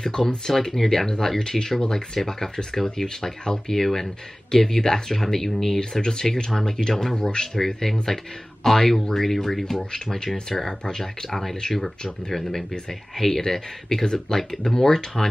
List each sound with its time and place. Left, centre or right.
0.0 s speech: left
0.5 s speech: centre
1.8 s speech: left
5.8 s speech: left
6.9 s speech: centre
7.2 s speech: left
7.5 s speech: centre
10.1 s speech: left
11.6 s speech: left
12.3 s speech: centre